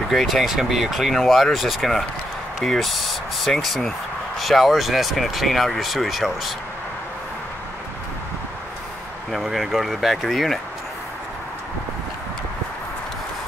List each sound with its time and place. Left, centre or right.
0.1 s speech: centre
9.3 s speech: centre